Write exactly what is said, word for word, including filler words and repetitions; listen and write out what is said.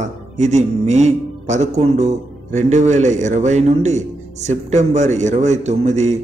ఇది మే పదకొండు రెండు వేల ఇరవై నుండి సెప్టెంబర్ ఇరవై తొమ్మిది.